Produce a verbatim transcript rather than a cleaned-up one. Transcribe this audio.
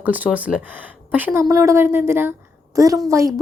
സ്റ്റോഴ്സിൽ. പക്ഷെ നമ്മളിവിടെ വരുന്നത് എന്തിനാ? വെറും വൈബ്.